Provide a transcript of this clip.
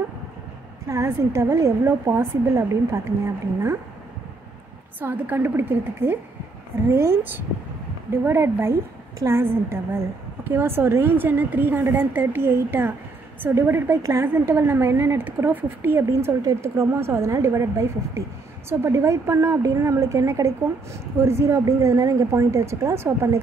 Class interval எவ்வளோ possible அப்படின்னு பார்த்தீங்க அப்படின்னா, ஸோ அது கண்டுபிடிக்கிறதுக்கு range divided by class interval, ஓகேவா? ஸோ ரேஞ்ச் என்ன? 338ஆ? So divided by class interval நம்ம என்னென்னு எடுத்துக்கிறோம்? 50 அப்படின்னு சொல்லிட்டு எடுத்துக்கிறோமோ? ஸோ அதனால் divided by 50. So இப்போ டிவைட் பண்ணோம் அப்படின்னா நம்மளுக்கு என்ன கிடைக்கும்? ஒரு ஜீரோ அப்படிங்கிறதுனால இங்கே பாயிண்ட் வச்சுக்கலாம். ஸோ அப்போ நெக்ஸ்ட்.